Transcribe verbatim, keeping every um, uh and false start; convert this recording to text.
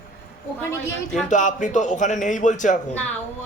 ওখানে গিয়ে আমি কিন্তু আপনি তো ওখানে নেই বলছে এখন। না, ও।